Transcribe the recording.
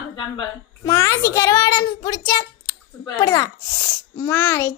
மாசி கருவாடன் பிடிச்சா இப்படிதான். அம்மா.